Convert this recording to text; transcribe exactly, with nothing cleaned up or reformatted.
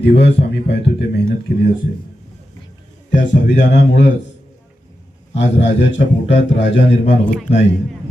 दिवस आम्ही पाहतो ते मेहनत केली असेल. त्या संविधानामुळंच आज राजाच्या पोटात राजा निर्माण होत नाही.